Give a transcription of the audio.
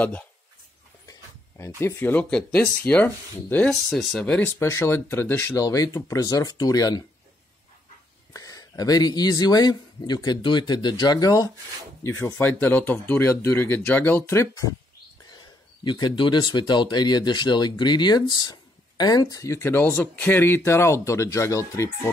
And if you look at this here, this is a very special and traditional way to preserve durian. A very easy way. You can do it in the jungle. If you find a lot of durian during a jungle trip, you can do this without any additional ingredients. And you can also carry it around on a jungle trip for